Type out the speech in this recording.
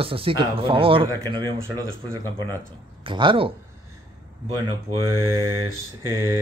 Así que, por favor. Es verdad que no habíamos hablado después del campeonato. Claro. Bueno, pues.